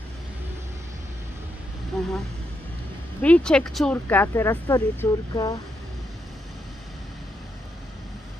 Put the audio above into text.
Aha. Bíček čúrka, teraz ktorý čúrka?